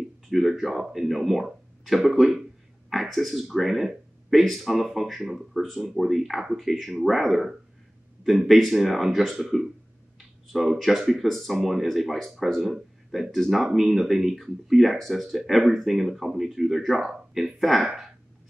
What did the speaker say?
To do their job and no more. Typically, access is granted based on the function of the person or the application rather than basing it on just the who. So just because someone is a vice president, that does not mean that they need complete access to everything in the company to do their job. In fact,